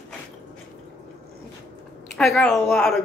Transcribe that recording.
I got a lot of